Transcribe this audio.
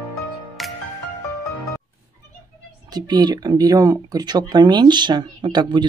Теперь берем крючок поменьше, вот так будет.